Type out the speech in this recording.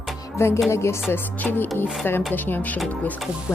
Węgielek jest z chili i z serem pleśniowym, w środku jest obłędny.